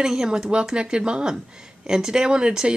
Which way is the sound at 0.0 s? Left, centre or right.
Centre.